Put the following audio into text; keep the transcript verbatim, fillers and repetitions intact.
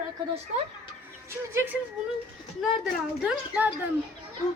Arkadaşlar. Şimdi diyeceksiniz bunu nereden aldın? Nereden buldun?